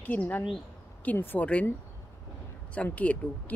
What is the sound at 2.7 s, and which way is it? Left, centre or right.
Speech, centre.